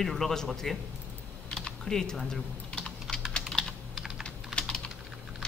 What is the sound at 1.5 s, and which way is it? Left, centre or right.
Typing, centre.